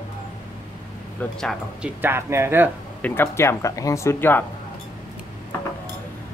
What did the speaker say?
รสชาติออกจี๊ดจ๊าดแน่เด้อ เป็นกับแกล้มก็แฮ่งสุดยอด